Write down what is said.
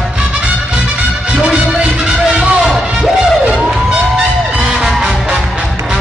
Joey Valence and Ray Long. Woo!